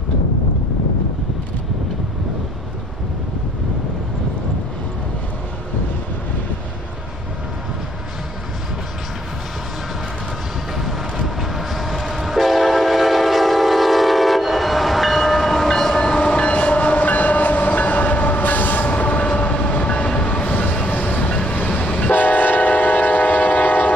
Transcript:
(no speech)